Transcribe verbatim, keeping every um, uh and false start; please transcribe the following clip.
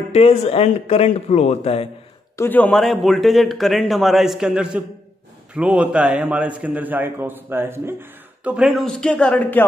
Voltage and current flow होता है। तो जो हमारा voltage and current हमारा इसके अंदर से फ्लो होता है, हमारा इसके अंदर से आगे क्रॉस होता है इसमें, तो फ्रेंड उसके कारण क्या।